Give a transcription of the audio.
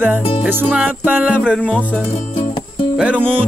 Es una palabra hermosa, pero mucho.